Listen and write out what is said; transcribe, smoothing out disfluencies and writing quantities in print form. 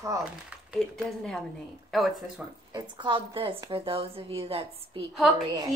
Called. It doesn't have a name. Oh, it's this one. It's called this for those of you that speak Korean.